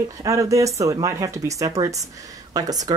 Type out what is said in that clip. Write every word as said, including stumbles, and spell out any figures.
Out of this, so it might have to be separates, like a skirt.